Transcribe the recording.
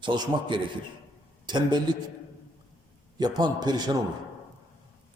Çalışmak gerekir. Tembellik yapan perişan olur.